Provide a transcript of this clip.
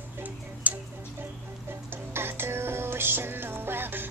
I threw a wish in the well.